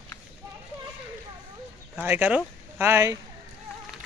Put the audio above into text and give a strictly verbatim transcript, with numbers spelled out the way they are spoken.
हाय करो, हाय।